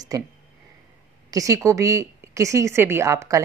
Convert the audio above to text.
दिन किसी से भी आप कलह।